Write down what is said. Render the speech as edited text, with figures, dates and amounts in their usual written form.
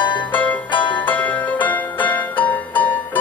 (no speech)